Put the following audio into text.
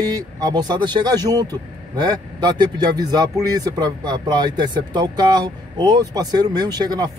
A moçada chega junto, né? Dá tempo de avisar a polícia para interceptar o carro, ou os parceiros mesmo chegam na frente.